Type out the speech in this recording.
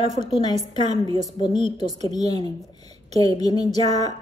La fortuna es cambios bonitos que vienen ya.